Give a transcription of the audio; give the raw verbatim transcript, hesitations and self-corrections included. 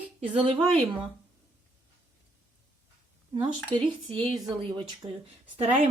І заливаємо наш пиріг цією заливочкою. Стараємося.